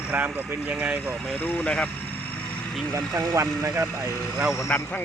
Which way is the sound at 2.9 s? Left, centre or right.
Right.